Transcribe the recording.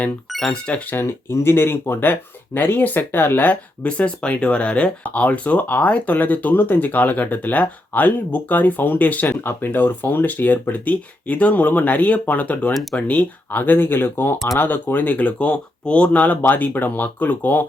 Construction, engineering போன்ற நிறைய செக்டாரில் பிஸ்னஸ் பண்ணிட்டு வராரு. ஆல்சோ 1995 காலகட்டத்தில் அல் புக்காரி ஃபவுண்டேஷன் அப்படின்ற ஒரு ஃபவுண்டேஷன் ஏற்படுத்தி இதன் மூலமாக நிறைய பணத்தை டொனேட் பண்ணி அகதிகளுக்கும் அனாதை குழந்தைகளுக்கும் போர்னால பாதிக்கப்பட்ட மக்களுக்கும்.